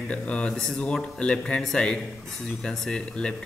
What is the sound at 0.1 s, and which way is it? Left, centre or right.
Speech, centre.